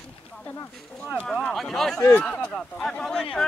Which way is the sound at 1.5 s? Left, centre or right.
Centre.